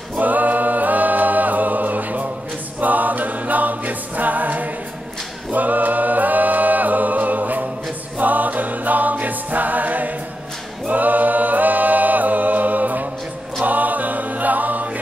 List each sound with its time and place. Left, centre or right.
0.2 s a capella: right
8.2 s music: right
10.9 s a capella: right
13.6 s music: right